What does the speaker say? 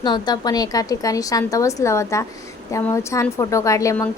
नव्हता, पण एका ठिकाणी शांत बसला होता, त्यामुळे छान फोटो काढले मग.